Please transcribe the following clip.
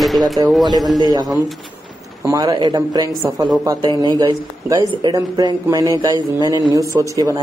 लेके जाते हैं वो वाले बंदे या हम। हमारा एडम प्रैंक सफल हो पाता है नहीं guys. Guys Adam prank मैंने न्यूज़ सोच के बनाया।